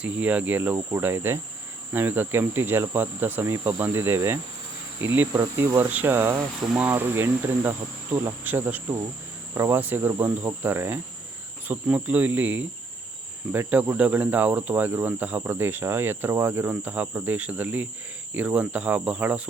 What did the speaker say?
ಸಿಹಿಯಾಗಿ ಎಲ್ಲವೂ ಕೂಡ ಇದೆ. ನಾವೀಗ ಕೆಂಪ್ಟಿ ಜಲಪಾತದ ಸಮೀಪ ಬಂದಿದ್ದೇವೆ. ಇಲ್ಲಿ ಪ್ರತಿ ವರ್ಷ ಸುಮಾರು 8ರಿಂದ 10 ಲಕ್ಷದಷ್ಟು ಪ್ರವಾಸಿಗರು ಬಂದು ಹೋಗ್ತಾರೆ. ಸುತ್ತಮುತ್ತಲು ಇಲ್ಲಿ ಬೆಟ್ಟ ಗುಡ್ಡಗಳಿಂದ ಆವೃತವಾಗಿರುವಂತಹ ಪ್ರದೇಶ, ಎತ್ತರವಾಗಿರುವಂತಹ ಪ್ರದೇಶದಲ್ಲಿ ಇರುವಂತಹ ಬಹಳ.